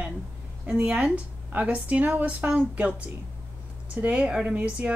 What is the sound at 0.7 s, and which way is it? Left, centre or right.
A woman's voice, centre.